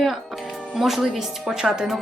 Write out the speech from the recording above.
Можливість почати нову.